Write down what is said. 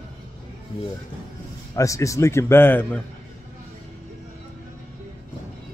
Yeah. It's leaking bad, man.